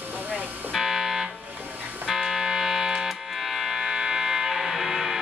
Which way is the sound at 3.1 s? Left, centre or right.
Centre.